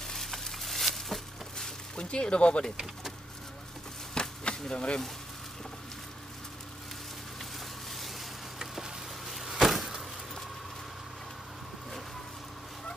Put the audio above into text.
Kunci udah bawa apa, Dit? Bismillahirrahmanirrahim.